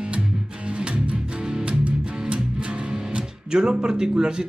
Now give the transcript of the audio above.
Yo en lo particular sí